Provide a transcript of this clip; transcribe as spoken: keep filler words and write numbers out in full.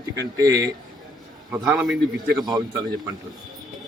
కంటే ప్రధానమైనది విద్యగా భావించాలని చెప్పి అంటున్నారు.